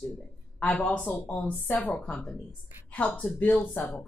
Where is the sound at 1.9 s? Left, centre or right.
Centre.